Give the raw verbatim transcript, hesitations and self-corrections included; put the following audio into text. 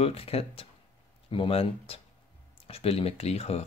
Wirkung hat. Im Moment spiele ich mit gleich hohen.